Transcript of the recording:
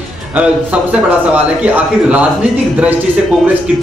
सबसे बड़ा सवाल है कि आखिर राजनीतिक दृष्टि से कांग्रेस।